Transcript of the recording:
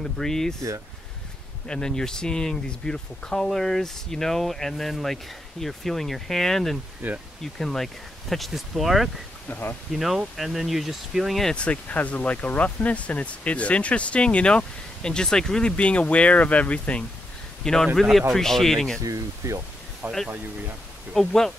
The breeze. And then you're seeing these beautiful colors, and then like you're feeling your hand and you can like touch this bark, and then you're just feeling it. It's like has like a roughness, and it's interesting, and just like really being aware of everything, and really appreciating it. How it makes you feel, how you react to it. Oh, well,